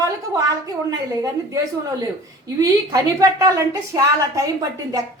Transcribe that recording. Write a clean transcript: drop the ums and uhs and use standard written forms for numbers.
వాళ్ళకి వాళ్ళకి ఉన్నాయిలే కానీ దేశంలో లేవు. ఇవి కనిపెట్టాలంటే చాలా టైం పట్టింది.